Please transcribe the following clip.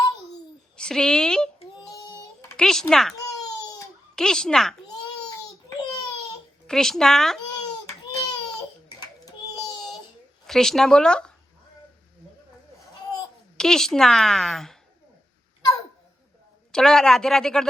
શ્રી કૃષ્ણા, કૃષ્ણા, કૃષ્ણા, કૃષ્ણા બોલો, કૃષ્ણા. ચલો, રાધે રાધે કર.